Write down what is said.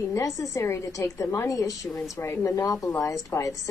Necessary to take the money issuance right monopolized by the